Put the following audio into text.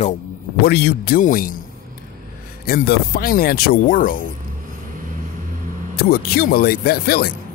What are you doing in the financial world to accumulate that feeling?